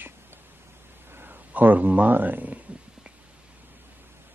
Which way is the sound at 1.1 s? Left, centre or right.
Right.